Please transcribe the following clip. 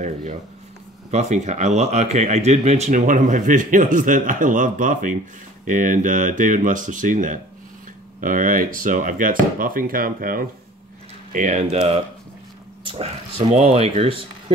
There we go. Buffing. I love. Okay, I did mention in one of my videos that I love buffing, and David must have seen that. All right, so I've got some buffing compound and some wall anchors.